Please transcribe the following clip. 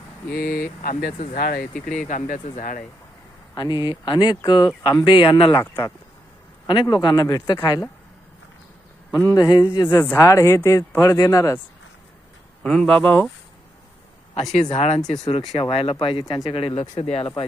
हे आंब्याचं झाड आहे, तिकडे एक आंब्याचं झाड आहे आणि अनेक आंबे यांना लागतात, अनेक लोकांना भेटतं खायला. म्हणून हे जे झाड हे ते फळ देणारच. म्हणून बाबा हो, अशी झाडांची सुरक्षा व्हायला पाहिजे, त्यांच्याकडे लक्ष द्यायला पाहिजे.